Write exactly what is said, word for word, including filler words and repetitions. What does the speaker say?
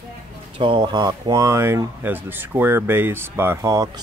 Tall Hock Wine has the square base by Hawks.